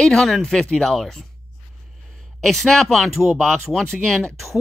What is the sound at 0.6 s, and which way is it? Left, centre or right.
Speech, centre.